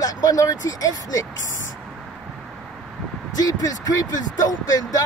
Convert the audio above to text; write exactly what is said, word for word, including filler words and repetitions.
Black minority ethnics. Jeepers Creepers, don't bend down.